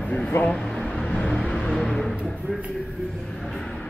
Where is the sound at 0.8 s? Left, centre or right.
Centre.